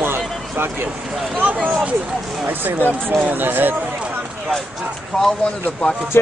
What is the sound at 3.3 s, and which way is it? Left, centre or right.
Speech, right.